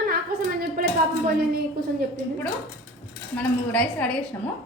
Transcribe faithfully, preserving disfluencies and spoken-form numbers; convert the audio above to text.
నా కోసం అని చెప్పలే పాపం, పోలే నీ కోసం చెప్పింది. ఇప్పుడు మనము రైస్ కడిగేసినాము.